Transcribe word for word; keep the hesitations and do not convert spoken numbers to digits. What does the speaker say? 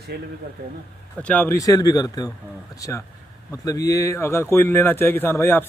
Cell भी करते हैं ना। अच्छा, आप रीसेल भी करते हो? हाँ। अच्छा, मतलब ये अगर कोई लेना चाहे किसान भाई आप।